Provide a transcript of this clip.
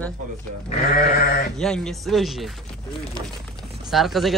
Xohlasa. Yangi, свежий. Sariq.